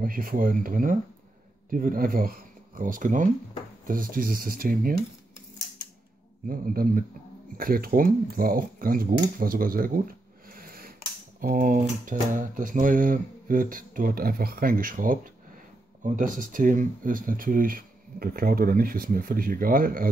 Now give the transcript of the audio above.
War hier vorhin drin. Die wird einfach rausgenommen. Das ist dieses System hier. Ne? Und dann mit Klett rum. War auch ganz gut, war sogar sehr gut. Und das Neue wird dort einfach reingeschraubt. Und das System ist natürlich geklaut oder nicht, ist mir völlig egal.